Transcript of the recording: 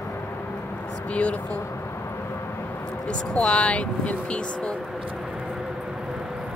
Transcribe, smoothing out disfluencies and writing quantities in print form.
It's beautiful. It's quiet and peaceful.